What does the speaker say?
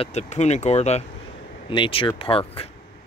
At the Punta Gorda Nature Park.